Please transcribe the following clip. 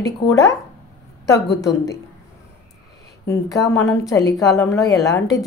కూడా తగ్గుతుంది. ఇంకా మనం చలికాలంలో ఎలాంటి